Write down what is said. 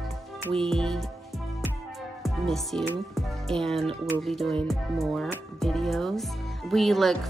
We miss you, and we'll be doing more videos. We look